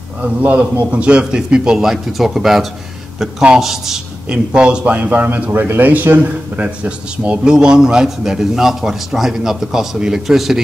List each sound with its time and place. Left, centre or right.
0.2 s a man's voice: right; by 4.0 s centre
4.3 s a man's voice: centre